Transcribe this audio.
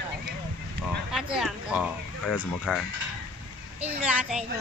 哦。拉这两个。哦，还要怎么开？一直拉这一。